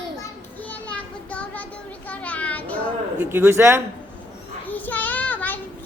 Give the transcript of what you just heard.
কি কইছেন?